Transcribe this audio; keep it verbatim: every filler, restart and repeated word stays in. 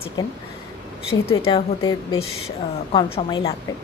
Chicken, সেহেতু এটা হতে বেশ কম সময় লাগবে।